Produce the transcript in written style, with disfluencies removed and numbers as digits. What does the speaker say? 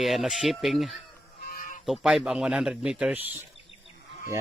Ano, shipping. 2.5 ang 100 meters.